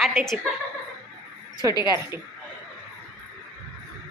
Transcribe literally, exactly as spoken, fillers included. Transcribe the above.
आट्याची पोळी, छोटी कार्टी.